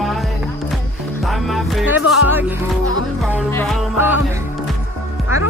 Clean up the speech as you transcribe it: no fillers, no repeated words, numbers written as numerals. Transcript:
Hey vlog. I don't